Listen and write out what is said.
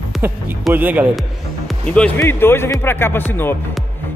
Que coisa, né, galera? Em 2002 eu vim pra cá, pra Sinop.